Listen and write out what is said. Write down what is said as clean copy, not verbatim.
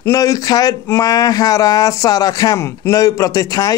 នៅខេត្តម៉ាហារ៉ាសារ៉ាខាំនៅប្រទេសថៃ។